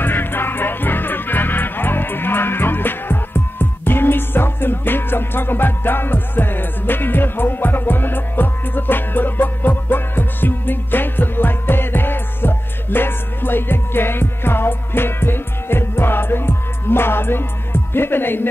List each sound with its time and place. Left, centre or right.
0.0 s music: left